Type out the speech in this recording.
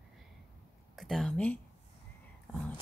그 다음에